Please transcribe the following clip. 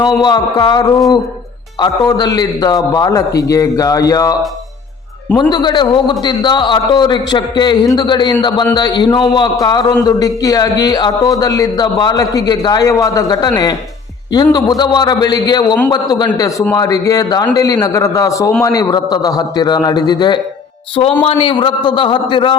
Innova car, ಆಟೋದಲ್ಲಿದ್ದ ಬಾಲಕಿಗೆ ಗಾಯ. ಮುಂದುಗಡೆ ಹೋಗುತ್ತಿದ್ದ ಆಟೋ ರಿಕ್ಷಾಕ್ಕೆ ಹಿಂದುಗಡೆಯಿಂದ ಬಂದ ಇನೋವಾ ಕಾರೊಂದು ಡಿಕ್ಕಿಯಾಗಿ ಆಟೋದಲ್ಲಿದ್ದ ಬಾಲಕಿಗೆ ಗಾಯವಾದ ಘಟನೆ ಇಂದು ಬುಧವಾರ ಬೆಳಿಗ್ಗೆ 9 ಗಂಟೆ ಸುಮಾರಿಗೆ ದಾಂಡೇಲಿ ನಗರದ ಸೋಮಾನಿ ವೃತ್ತದ ಹತ್ತಿರ ನಡೆದಿದೆ. ಸೋಮಾನಿ ವೃತ್ತದ ಹತ್ತಿರ.